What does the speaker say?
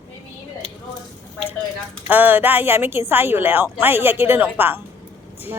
ไม่มีมีแต่ยูโรใบเตยนะ เออได้ยายไม่กินไส้อยู่แล้ว ไม่ยายกินแต่ขนมปัง